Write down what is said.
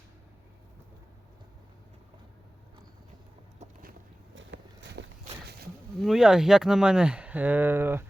Ну, як на мене,